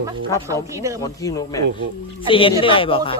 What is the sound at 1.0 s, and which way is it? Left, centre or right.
A man's voice, centre.